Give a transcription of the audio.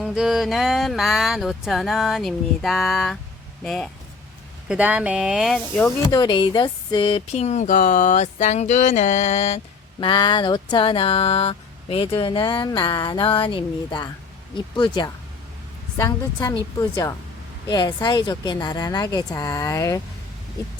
쌍두는 15,000원입니다. 네. 그 다음에 여기도 레이더스 핑거 쌍두는 15,000원, 외두는 10,000원입니다. 이쁘죠? 쌍두 참 이쁘죠? 예, 사이좋게 나란하게 잘 있죠?